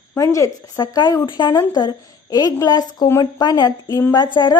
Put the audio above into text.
म्हणजेच सकाळी उठल्यानंतर एक ग्लास कोमट पाण्यात लिंबाचा रस.